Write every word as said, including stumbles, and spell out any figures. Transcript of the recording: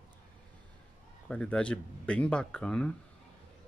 Qualidade bem bacana.